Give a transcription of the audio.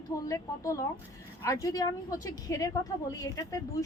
ধরলে কত লং। আর যদি আমি হচ্ছে ঘেরের কথা বলি, এটাতে 200।